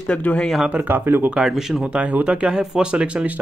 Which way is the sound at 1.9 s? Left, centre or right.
Right.